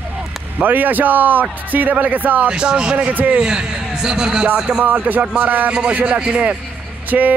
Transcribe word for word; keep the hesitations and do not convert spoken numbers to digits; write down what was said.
बढ़िया शॉट सीधे बल्ले के साथ, चांस मिलेंगे छह। क्या कमाल का शॉट मारा है मुबशिर लेफ्टी ने। छह।